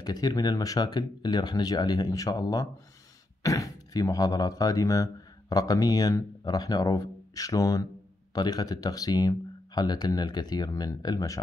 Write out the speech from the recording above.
الكثير من المشاكل اللي راح نجي عليها إن شاء الله في محاضرات قادمة. رقميا راح نعرف شلون طريقة التقسيم حلت لنا الكثير من المشاكل.